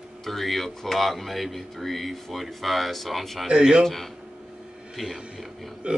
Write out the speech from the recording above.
3 o'clock, maybe 3:45. So I'm trying to do that jump. PM, PM, PM.